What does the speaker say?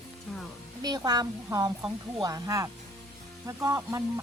เจ้า มีความหอมของถั่วค่ะ แล้วก็มัน